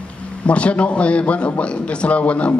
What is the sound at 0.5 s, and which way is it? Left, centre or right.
A man's voice, left.